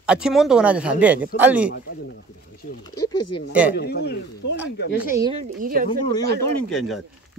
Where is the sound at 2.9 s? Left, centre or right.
Left.